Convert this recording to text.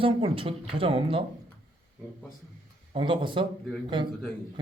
상권 도장 없나? 못 봤어. 안 갖고 왔어? 내가 이거 도장이.